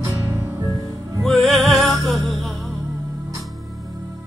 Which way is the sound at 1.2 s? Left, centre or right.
Centre.